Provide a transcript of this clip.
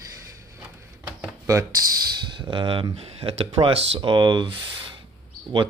But at the price of what